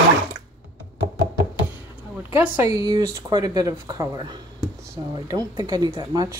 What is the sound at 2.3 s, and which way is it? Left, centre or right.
Speech, centre.